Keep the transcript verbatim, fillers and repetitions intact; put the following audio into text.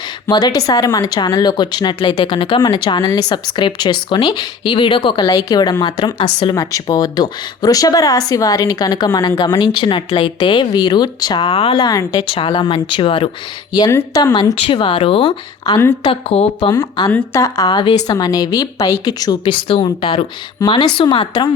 మొదటిసారి మన ఛానల్లోకి వచ్చినట్లయితే కనుక మన ఛానల్ని సబ్స్క్రైబ్ చేసుకొని ఈ వీడియోకి ఒక లైక్ ఇవ్వడం మాత్రం అస్సలు మర్చిపోవద్దు. వృషభ రాశి వారిని కనుక మనం గమనించినట్లయితే వీరు చాలా అంటే చాలా మంచివారు. ఎంత మంచివారో అంత కోపం, అంత ఆవేశం అనేవి పైకి చూపిస్తూ ఉంటారు. మనసు మాత్రం